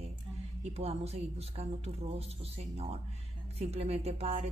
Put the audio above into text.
Y podamos seguir buscando tu rostro, Señor. Simplemente, Padre,